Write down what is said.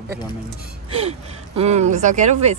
Obviamente. Eu só quero ver.